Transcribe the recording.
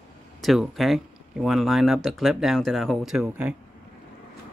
too, okay? You want to line up the clip down to that hole too, okay?